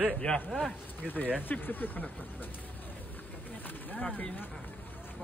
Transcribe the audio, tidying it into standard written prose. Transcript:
Ya. Gitu ya. Sip, sip, sip, benar, benar. Kakinya.